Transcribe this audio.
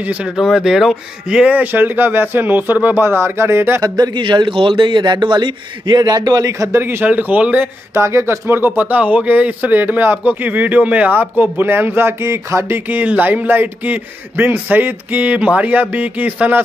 जिस रेट में दे रहा हूँ। ये शर्ट का वैसे 900 रुपये बाजार का रेट है। खद्दर की शर्ट खोल दे, ये रेड वाली खद्दर की शर्ट खोल दे ताकि कस्टमर को पता हो कि इस रेट में आपको की वीडियो में आपको बुनेंजा की, खाडी की, लाइमलाइट की, बिन सईद की, मारिया बी की, सना।